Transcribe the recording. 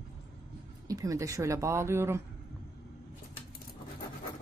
İpimi de şöyle bağlıyorum.